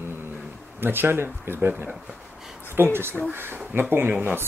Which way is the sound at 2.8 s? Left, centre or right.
Right.